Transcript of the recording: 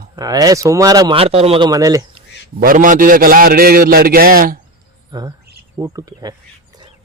ಏ, ಸುಮಾರಾಗಿ ಮಾಡ್ತಾವ್ರ ಮಗ ಮನೇಲಿ. ಬರ್ಮಾತಿದೆ ಕಲ, ರೆಡಿ ಆಗಿದ್ಲ ಅಡ್ಗೆ? ಊಟಕ್ಕೆ.